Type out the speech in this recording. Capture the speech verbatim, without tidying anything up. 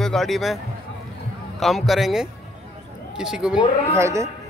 गाड़ी में काम करेंगे, किसी को भी दिखाई दे।